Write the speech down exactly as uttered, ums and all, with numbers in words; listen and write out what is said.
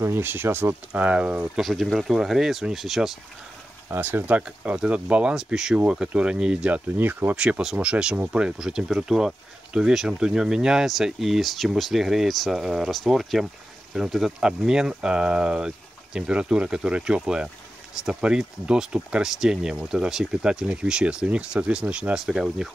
У них сейчас вот а, то, что температура греется, у них сейчас, а, скажем так, вот этот баланс пищевой, который они едят, у них вообще по сумасшедшему прыгает, потому что температура то вечером, то днем меняется, и чем быстрее греется э, раствор, тем, скажем, вот этот обмен а, температуры, которая теплая, стопорит доступ к растениям, вот это всех питательных веществ. И у них, соответственно, начинается такая вот.